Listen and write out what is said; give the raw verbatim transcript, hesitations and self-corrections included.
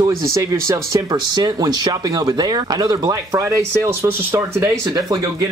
Toys to save yourselves ten percent when shopping over there. I know their Black Friday sale is supposed to start today, so definitely go get